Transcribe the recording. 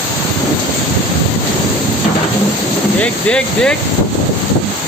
देख देख देख।